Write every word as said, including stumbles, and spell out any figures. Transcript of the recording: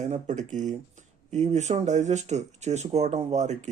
అయినప్పటికీ ఈ విషయం డైజెస్ట్ చేసుకోవడం వారికి.